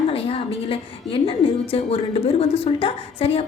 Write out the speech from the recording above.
அப்படிங்கல என்ன நிரூபிச்ச, ஒரு 2 பேர் வந்து சொல்லிட்டா சரியா.